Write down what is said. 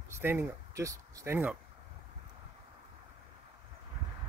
Standing up. Just standing up.